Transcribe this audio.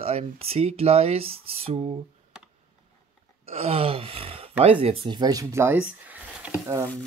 Einem C-Gleis zu, weiß ich jetzt nicht, welchem Gleis.